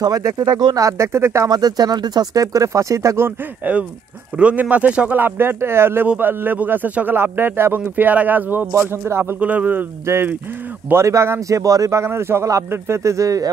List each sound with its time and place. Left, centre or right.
0.0 s speech: right
0.9 s speech: right
1.6 s speech: right
3.6 s speech: right
5.1 s speech: right
8.9 s speech: right
9.4 s speech: right
10.0 s speech: right